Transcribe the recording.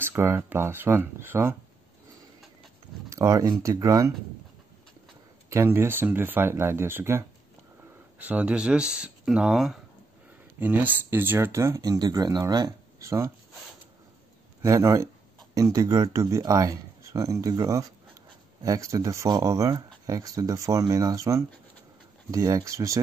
Square plus 1. So our integrand can be simplified like this, okay? So this is now it is easier to integrate now, right? So let our integral to be I. So integral of x to the 4 over x to the 4 minus 1 dx, which